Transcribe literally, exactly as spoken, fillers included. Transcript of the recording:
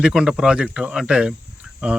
Kandikunta project అంటే.